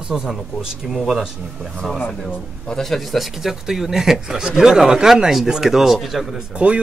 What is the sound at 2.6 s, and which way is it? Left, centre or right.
Speech, centre.